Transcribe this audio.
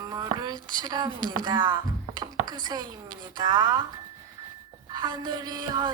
나무를 칠합니다. 핑크색입니다. 하늘이.